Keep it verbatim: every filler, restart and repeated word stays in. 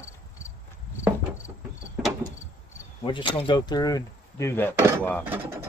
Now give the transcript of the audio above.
We're just gonna go through and do that for a while.